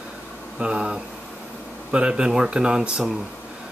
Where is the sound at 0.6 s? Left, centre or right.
Centre.